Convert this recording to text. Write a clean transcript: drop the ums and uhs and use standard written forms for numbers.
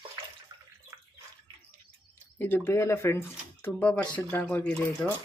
ಇದು ಬೇಲ ಫ್ರೆಂಡ್ಸ್, ತುಂಬ ವರ್ಷದ್ದಾಗೋಗಿದೆ ಇದು.